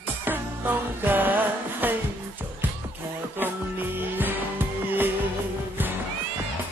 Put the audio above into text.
ต้องการให้จบแค่ตรงนี้